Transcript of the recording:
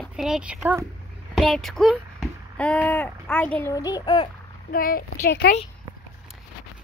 Prečku. Ajde ljudi, čekaj.